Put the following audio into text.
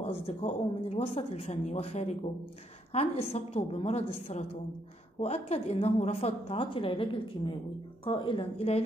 وأصدقائه من الوسط الفني وخارجه عن إصابته بمرض السرطان، وأكد أنه رفض تعاطي العلاج الكيماوي قائلا: العلاج.